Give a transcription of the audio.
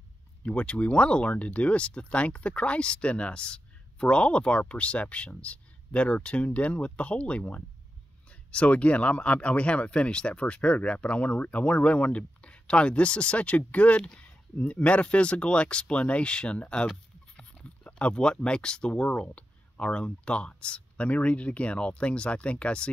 What we want to learn to do is to thank the Christ in us for all of our perceptions that are tuned in with the Holy One. So again, we haven't finished that first paragraph, but I really wanted to talk. This is such a good metaphysical explanation of what makes the world, our own thoughts. Let me read it again. All things I think I see.